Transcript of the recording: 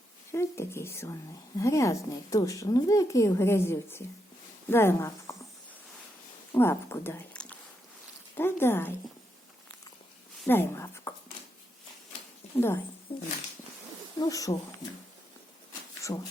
Що ти такий сонний? Грязний, Туша, ну який в грязюці. Дай лапку. Лапку дай. Та дай. Дай лапку. Дай. Ну що? Що?